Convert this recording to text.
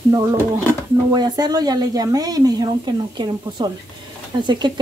No voy a hacerlo. Ya le llamé y me dijeron que no quieren pozole. Así que